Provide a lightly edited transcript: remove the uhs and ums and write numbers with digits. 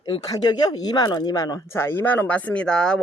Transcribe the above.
가격이요? 2만원, 2만원. 자, 2만원 맞습니다.